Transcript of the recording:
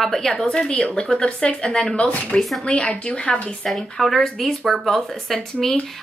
But yeah, those are the liquid lipsticks. And then most recently, I do have the setting powders. These were both sent to me.